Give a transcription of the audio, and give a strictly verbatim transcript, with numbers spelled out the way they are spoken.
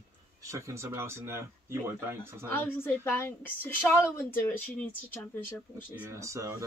Checking somebody else in there. You want Banks or something? I was gonna say Banks. Charlotte wouldn't do it. She needs a championship. Or she's Yeah, so I don't.